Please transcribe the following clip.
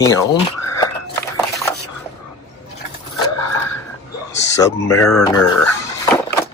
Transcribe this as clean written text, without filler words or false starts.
Submariner.